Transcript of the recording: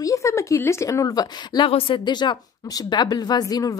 فما كاينلاش، لأنه la recette déjà مشبعة بالفازلين.